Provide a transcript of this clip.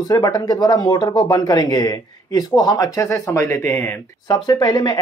दूसरे बटन के द्वारा मोटर को बंद करेंगे। इसको हम अच्छे से समझ लेते हैं। सबसे पहले मैं